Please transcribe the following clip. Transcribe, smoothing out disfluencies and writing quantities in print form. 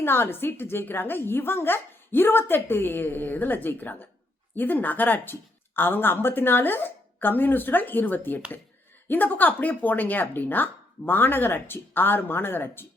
4 சீட்டு ஜெயிக்கிறாங்க. இவங்க 28 இதுல ஜெயிக்கிறாங்க. இது நகராட்சி. அவங்க 54, கம்யூனிஸ்டுகள் 28. இந்த பக்கம் அப்படியே போனீங்க அப்படின்னா மாநகராட்சி, 6 மாநகராட்சி.